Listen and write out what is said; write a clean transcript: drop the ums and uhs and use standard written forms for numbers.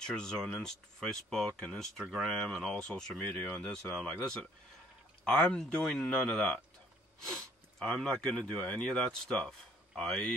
Pictures on Facebook and Instagram and all social media and this, and I'm like, listen, I'm doing none of that. I'm not going to do any of that stuff. I